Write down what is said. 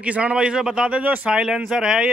किसान भाई से बता दे जो साइलेंसर है ये।